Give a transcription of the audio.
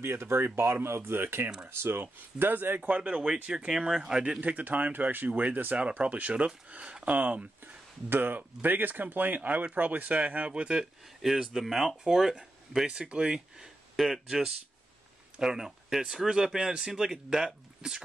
Be at the very bottom of the camera. So it does add quite a bit of weight to your camera. I didn't take the time to actually weigh this out. I probably should have. The biggest complaint I would probably say I have with it is the mount for it. Basically, it just, I don't know, it screws up in. It seems like that